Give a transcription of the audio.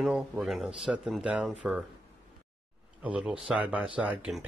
We're going to set them down for a little side-by-side comparison.